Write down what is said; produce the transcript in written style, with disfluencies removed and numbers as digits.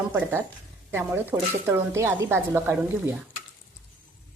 पडतात, त्यामुळे थोडेसे तळून ते आधी बाजूला काढून घेऊया.